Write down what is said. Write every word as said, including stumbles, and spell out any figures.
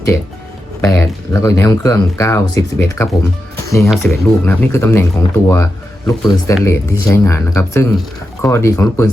เจ็ด แปด แล้วก็อยู่ในห้องเครื่อง เก้า สิบ สิบเอ็ด ครับผมนี่ครับ สิบเอ็ด ลูกนะครับนี่คือตำแหน่งของตัวลูกปืนสแตนเลสที่ใช้งานนะครับ ซึ่งข้อดีของลูกปืน